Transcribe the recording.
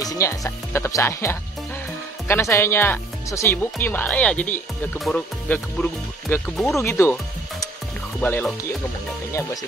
Isinya tetap saya. Karena sayanya so sibuk gimana ya, jadi gak keburu gitu. Aduh, balai loki ngomong katanya bahasa.